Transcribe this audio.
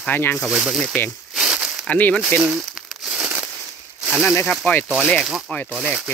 พาย่างเข้าไปเบิ่งในแปลง อันนี้มันเป็น อันนั้นนะครับ อ้อยตอแรกเนาะ อ้อยตอแรกเป